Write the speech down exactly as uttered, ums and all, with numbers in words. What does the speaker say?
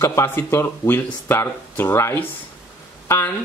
Capacitor will start to rise and